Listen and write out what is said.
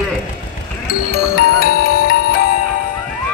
(no speech)